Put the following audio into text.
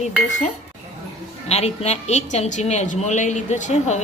લીધો છે. આ રીતના એક ચમચી મેં અજમો લઈ લીધો છે. હવે.